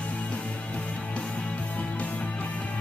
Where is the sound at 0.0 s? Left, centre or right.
Left.